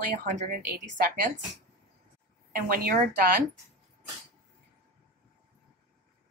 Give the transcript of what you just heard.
180 seconds. And when you are done,